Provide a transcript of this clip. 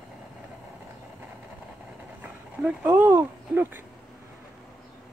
Look, oh, look.